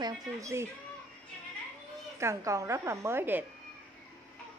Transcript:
Khoen Fuji. Cần còn rất là mới đẹp.